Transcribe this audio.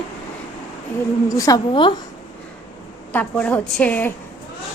এই রুম গুছাবো, তারপরে হচ্ছে।